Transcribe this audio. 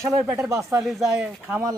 সালের পেটের বাচ্চা নিয়ে যায় খামার।